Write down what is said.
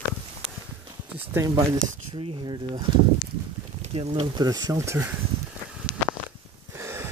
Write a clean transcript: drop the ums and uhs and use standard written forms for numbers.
Just stand by this tree here to get a little bit of shelter.